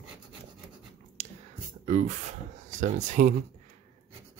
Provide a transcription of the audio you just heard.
Oof. 17.